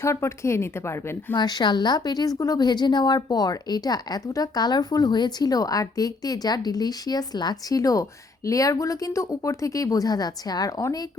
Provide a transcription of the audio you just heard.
ঝটপট খেয়ে নিতে পারবেন। মাশাআল্লাহ, পেটিসগুলো ভেজে নেওয়ার পর এটা এতটা কালারফুল হয়েছিল আর দেখতে যা ডিলিশিয়াস লাগছিল। লেয়ারগুলো কিন্তু উপর থেকেই বোঝা যাচ্ছে আর অনেক।